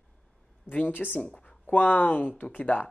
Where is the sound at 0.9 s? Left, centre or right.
Left.